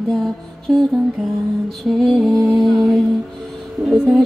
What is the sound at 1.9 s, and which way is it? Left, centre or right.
Music, centre.